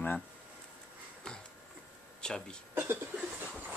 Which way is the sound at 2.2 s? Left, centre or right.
Centre.